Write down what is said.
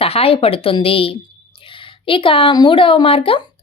సహాయపడుతుంది. ఇక మూడవ మార్గం.